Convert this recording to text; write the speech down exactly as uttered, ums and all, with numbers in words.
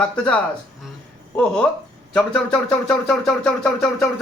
থাকতে চাস? ওহো, চাপড় চাপড় চাপড় চাপড় চাপড় চাপড় চাপড় চাপড় চাপড় চাপড় চাপড়।